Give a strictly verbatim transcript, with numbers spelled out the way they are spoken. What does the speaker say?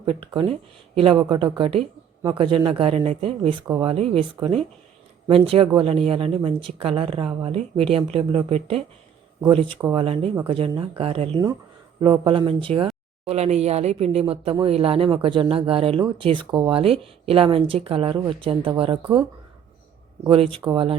పెట్టుకొని ఇలా ఒకటొకటి మొక్కజొన్న గారెనైతే వేసుకోవాలి. వేసుకొని మంచిగా గోలనియాలండి. మంచి కలర్ రావాలి. మీడియం ఫ్లేమ్లో పెట్టి గోలించుకోవాలండి మొక్కజొన్న గారెలను. లోపల మంచిగా గోలనియ్యాలి. పిండి మొత్తము ఇలానే మొక్కజొన్న గారెలు చేసుకోవాలి. ఇలా మంచి కలరు వచ్చేంత వరకు గోలించుకోవాలండి.